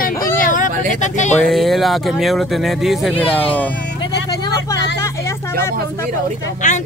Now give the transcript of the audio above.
Pues la que miedo le tenés, dice, mira. Desde que veníamos para acá, ella estaba de preguntar por usted.